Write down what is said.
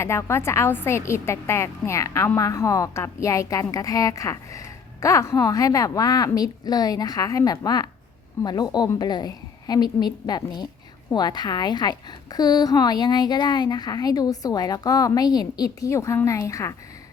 ดาวก็จะเอาเศษอิฐแตกๆเนี่ยเอามาห่อกับใยกันกระแทกค่ะ ก็ห่อให้แบบว่ามิดเลยนะคะ ให้แบบว่าเหมือนลูกอมไปเลย ให้มิดๆแบบนี้ หัวท้ายค่ะ คือห่อยังไงก็ได้นะคะ ให้ดูสวยแล้วก็ไม่เห็นอิฐที่อยู่ข้างในค่ะ